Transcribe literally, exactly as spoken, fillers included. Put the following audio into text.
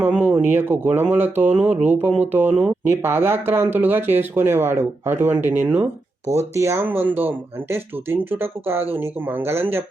మమ్ము నీ యొక్క గుణములతోనూ రూపముతోనూ నీ పాదాక్రాంతులుగా చేసుకునేవాడు. అటువంటి నిన్ను పోత్తియాం వందోం అంటే స్తుతించుటకు కాదు, నీకు మంగళం చెప్ప.